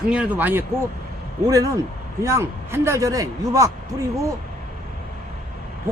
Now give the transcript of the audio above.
작년에도 많이 했고 올해는 그냥 한 달 전에 유박 뿌리고.